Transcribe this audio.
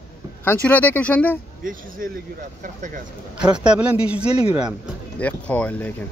Qancha yuradi aka o'shanda? 550 yuradi, 40 ta gaz bilan. 40 ta bilan 550 yuradimi? Qoyil lekin.